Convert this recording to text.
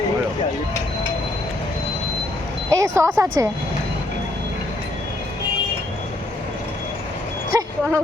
এই সস আছে।